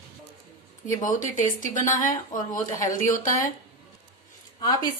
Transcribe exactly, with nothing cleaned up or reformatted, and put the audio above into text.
ये बहुत ही टेस्टी बना है और बहुत हेल्दी होता है। आप इस।